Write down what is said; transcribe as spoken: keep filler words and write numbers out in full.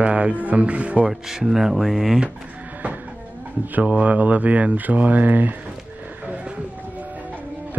Bags, unfortunately. Joy, Olivia and Joy.